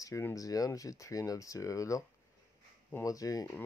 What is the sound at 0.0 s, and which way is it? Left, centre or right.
Speech, centre.